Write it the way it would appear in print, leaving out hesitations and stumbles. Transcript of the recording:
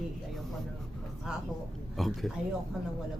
Ayoko ng mabaho. Okay. Ayoko ng walang